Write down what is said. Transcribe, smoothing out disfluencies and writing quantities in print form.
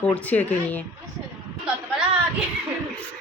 করছি একে নিয়ে।